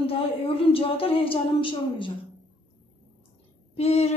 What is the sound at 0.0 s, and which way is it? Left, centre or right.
A woman's voice, left.